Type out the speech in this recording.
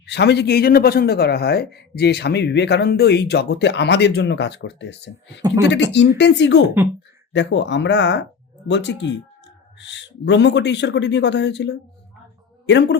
স্বামীজিকে এই জন্য পছন্দ করা হয় যে স্বামী বিবেকানন্দ এই জগতে আমাদের জন্য কাজ করতে এসেছেন, কিন্তু এটা একটা ইন্টেন্স ইগো। দেখো, আমরা বলছি কি, ব্রহ্মকোটি ঈশ্বর কোটি নিয়ে কথা হয়েছিল, এরকম কোনো।